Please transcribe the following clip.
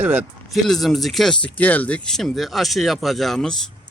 Evet, filizimizi kestik geldik. Şimdi aşı yapacağımız.